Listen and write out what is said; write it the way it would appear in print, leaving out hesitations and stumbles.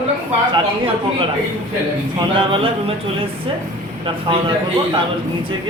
চাটনি আর পকোড়া। সন্ধ্যাবেলা রুমে চলে এসছে, এটা খাওয়া দাওয়া করবো, তারপর নিচে গিয়ে।